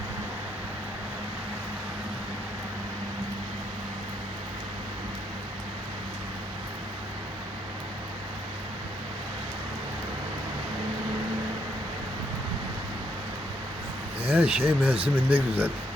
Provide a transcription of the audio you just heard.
Her şey mevsiminde güzel.